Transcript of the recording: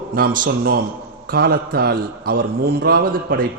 நாம் சொன்னோம், காலத்தால் அவர் மூன்றாவது படைப்பு.